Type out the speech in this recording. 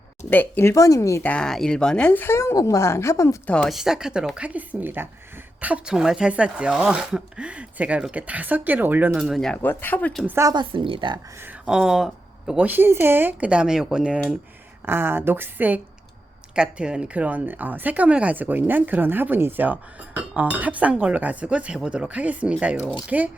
네, 1번입니다. 1번은 서연공방 화분부터 시작하도록 하겠습니다. 탑 정말 잘 쌌죠? 제가 이렇게 5개를 올려놓느냐고 탑을 좀 싸봤습니다. 요거 흰색, 그 다음에 요거는 녹색 같은 그런 색감을 가지고 있는 그런 화분이죠. 탑 싼 걸로 가지고 재보도록 하겠습니다. 요렇게.